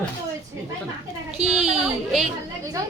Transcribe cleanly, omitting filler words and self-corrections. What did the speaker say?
কি এই?